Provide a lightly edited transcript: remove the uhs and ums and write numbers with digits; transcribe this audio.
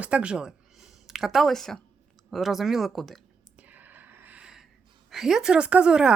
Ось так жили. Каталися, зрозуміли куди. Я це розказую.